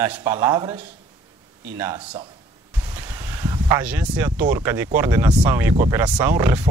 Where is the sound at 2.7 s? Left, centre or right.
Centre.